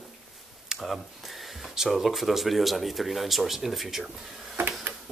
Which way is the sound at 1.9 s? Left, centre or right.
Centre.